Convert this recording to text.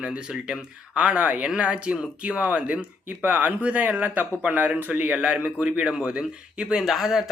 வந்து சொல்லிட்டு. ஆனால் என்ன ஆச்சு, முக்கியமாக வந்து இப்போ அன்பு தான் எல்லாம் தப்பு பண்ணாருன்னு சொல்லி எல்லாருமே குறிப்பிடும் போது இப்போ இந்த ஆதாரத்தை.